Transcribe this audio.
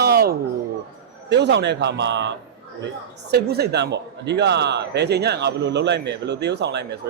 ဟိုသရုပ်ဆောင်တဲ့အခါမှာဟိုလေစိတ်ကူးစိတ်သန်းပေါ့။အဓိကဘယ်ချိန်ညငါဘယ်လိုလုပ်လိုက်မယ်ဘယ်လိုသရုပ်ဆောင်လိုက်မယ်ဆို။